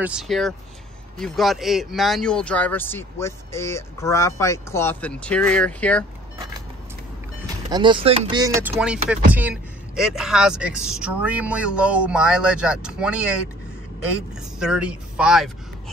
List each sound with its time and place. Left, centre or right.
0.0 s speech: centre
7.7 s chopping: centre
9.3 s speech: centre
14.6 s speech: centre